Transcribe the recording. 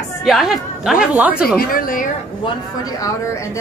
Yeah, I have lots of them. Inner layer, one for the outer, and